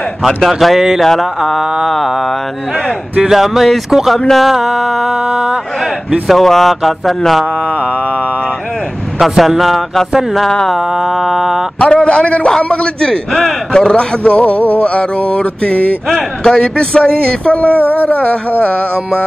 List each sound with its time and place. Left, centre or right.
0.5 s speech: centre
0.7 s mantra: centre
3.3 s mantra: centre
4.3 s speech: centre
4.6 s mantra: centre
6.2 s speech: centre
9.4 s speech: centre
10.8 s mantra: centre
11.8 s speech: left
13.7 s mantra: left
16.4 s speech: centre
17.6 s a sound: right
17.9 s mantra: left